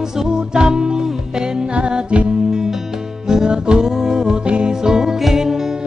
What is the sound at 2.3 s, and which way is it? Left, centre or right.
Music, centre.